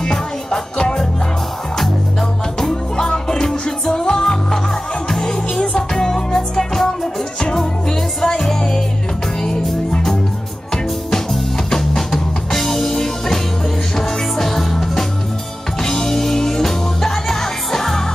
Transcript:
И покорно, но могу обрушиться лапой и запутать капроновых джунгли своей любви. И приближаться, и удаляться.